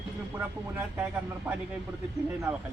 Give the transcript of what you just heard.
तुम्ही पुन्हा उन्हाळ्यात काय करणार? पाणी कमी पडते पिण्याच्या नावाखाली.